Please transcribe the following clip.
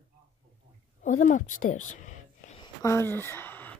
Oh, them upstairs. I just.